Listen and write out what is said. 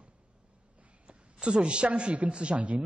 这时候相续跟自相已经。